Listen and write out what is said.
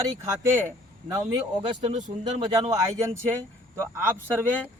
ખાતે 9મી ઓગસ્ટનું સુંદર મજાનું આયોજન છે, તો આપ સર્વે.